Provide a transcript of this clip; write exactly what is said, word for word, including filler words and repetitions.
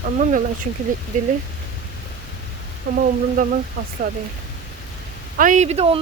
Anlamıyorlar çünkü dili. Ama umurumda mı? Asla değil. Ay, bir de.